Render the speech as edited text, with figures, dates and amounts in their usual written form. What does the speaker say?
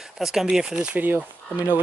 That's going to be it for this video. Let me know.